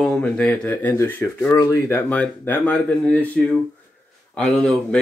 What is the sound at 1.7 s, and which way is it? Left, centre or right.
Speech, left.